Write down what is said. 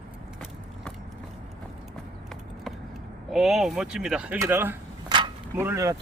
오, 멋집니다. 여기다가 물을 내가.